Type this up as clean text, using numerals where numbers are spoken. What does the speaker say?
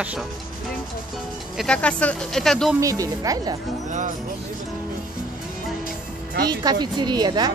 Хорошо. Это, оказывается, это дом мебели, правильно? Да, дом мебели. И кафетерия, да?